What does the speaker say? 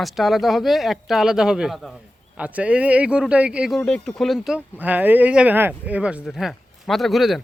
পাঁচটা আলাদা হবে, একটা আলাদা হবে। আলাদা হবে। আচ্ছা, এই গরুটা একটু খোলেন তো। হ্যাঁ, এই হ্যাঁ, এবার দেন, হ্যাঁ, মাত্রা ঘুরে দেন।